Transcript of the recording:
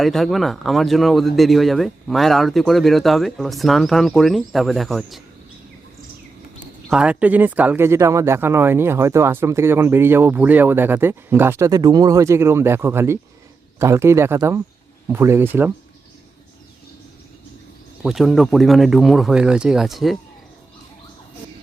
দাঁড়িয়ে থাকবে না, আমার জন্য ওদের দেরি হয়ে যাবে। মায়ের আরতি করে বেরোতে হবে। স্নান ফান করে নিই, তারপরে দেখা হচ্ছে। আর একটা জিনিস কালকে যেটা আমার দেখানো হয়নি, হয়তো আশ্রম থেকে যখন বেরিয়ে যাবো ভুলে যাবো দেখাতে, গাছটাতে ডুমুর হয়েছে কীরকম দেখো খালি। কালকেই দেখাতাম, ভুলে গেছিলাম। প্রচণ্ড পরিমাণে ডুমুর হয়ে রয়েছে গাছে।